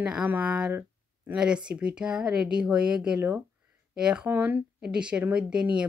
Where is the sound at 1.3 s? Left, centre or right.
Centre.